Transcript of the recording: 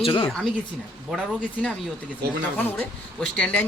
আমি গেছি না, বর্ডারও গেছি না, আমি ওতে গেছি না। তখন ওরে ওই স্ট্যান্ডে।